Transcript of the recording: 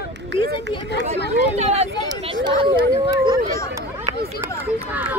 Wie sind die Emotionen?